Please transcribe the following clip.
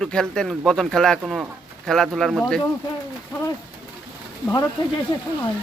খেলতেন বদন খেলা, কোনো খেলাধুলার মধ্যে? বদন খেলা ভারত থেকে এসে খেলা হয়।